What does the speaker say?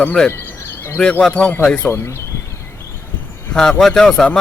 ำเร็จ เรียกว่าท่องไพรสน หากว่าเจ้าสามารถ